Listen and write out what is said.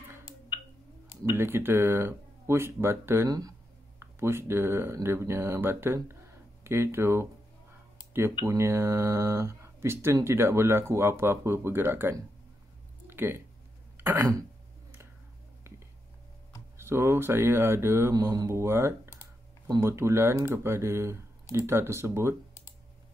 Bila kita push button, push dia punya button, okay, so dia punya piston tidak berlaku apa-apa pergerakan. Okay. So saya ada membuat pembetulan kepada litar tersebut.